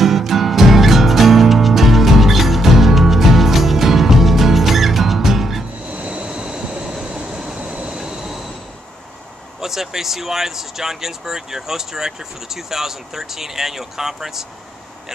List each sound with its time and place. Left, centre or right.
0.0 s music: centre
5.9 s a sound: right
6.2 s train: centre
8.0 s train: centre
9.6 s speech: centre